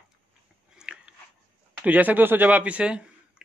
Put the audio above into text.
तो जैसे दोस्तों जब आप इसे